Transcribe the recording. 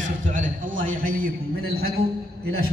عليه. الله يحييكم من الحقو إلى.